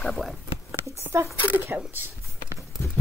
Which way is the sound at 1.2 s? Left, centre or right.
Right.